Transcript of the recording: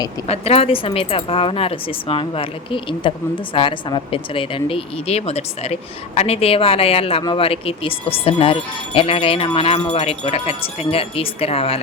భద్రావతి సమేత భావనా ఋషి స్వామి వాళ్ళకి ఇంతకుముందు సార సమర్పించలేదండి. ఇదే మొదటిసారి. అన్ని దేవాలయాల్లో అమ్మవారికి తీసుకొస్తున్నారు. ఎలాగైనా మన అమ్మవారికి కూడా ఖచ్చితంగా తీసుకురావాలి.